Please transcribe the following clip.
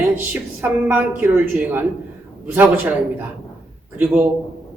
13만 킬로를 주행한 무사고 차량입니다. 그리고